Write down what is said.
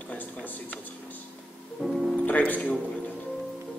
თქვენს სიცოცხლეს. მკვდრებს კი უკვირდათ.